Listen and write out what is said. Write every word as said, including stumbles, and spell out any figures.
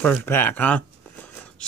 First pack, huh?